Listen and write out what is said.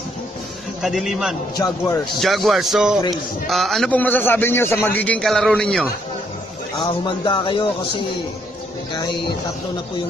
Kadiliman. Jaguars. Jaguar. So, ano pong masasabi niyo sa magiging kalaro ninyo? Humanda kayo kasi kahit tatlo na po yung